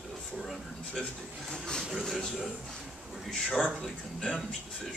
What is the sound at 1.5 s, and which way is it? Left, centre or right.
Speech, centre.